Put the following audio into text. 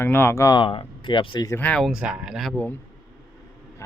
ข้างนอกก็เกือบ 45 องศานะครับผม